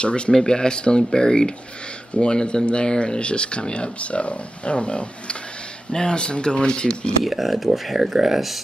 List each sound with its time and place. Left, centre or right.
0.3 s speech: left
7.2 s speech: centre